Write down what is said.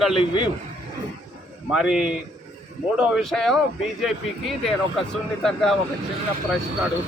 ఇవి. మరి మూడో విషయం, బీజేపీకి నేను ఒక సున్నితంగా ఒక చిన్న ప్రశ్న అడుగుతాను.